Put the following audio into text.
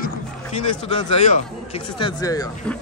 Fim da Estudantes aí, ó. O que que vocês têm a dizer aí, ó?